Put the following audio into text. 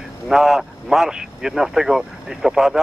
Na marsz 11 listopada.